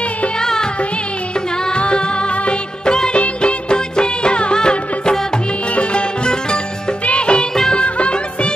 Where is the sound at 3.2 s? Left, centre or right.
Left.